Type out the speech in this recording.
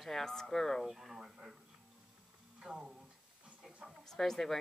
Our squirrel. One of my favourites. Gold. I suppose they won't.